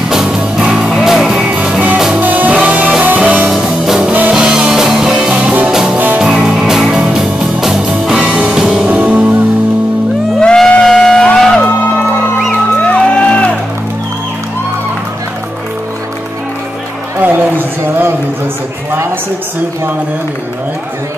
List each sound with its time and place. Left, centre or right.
0.1 s music: centre
2.1 s music: right
3.6 s music: centre
5.7 s music: centre
5.9 s music: right
6.2 s music: centre
8.8 s music: right
10.4 s a sound: centre
10.9 s vehicle: centre
12.8 s music: left
17.2 s music: right